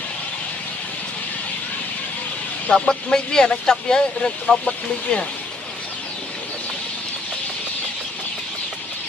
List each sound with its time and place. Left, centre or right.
2.9 s speech: centre